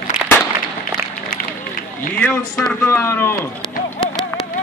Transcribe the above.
Je odstartováno.